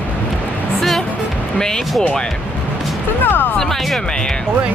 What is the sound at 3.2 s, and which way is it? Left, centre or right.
Speech, left.